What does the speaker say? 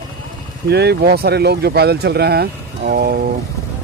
यही बहुत सारे लोग जो पैदल चल रहे हैं और।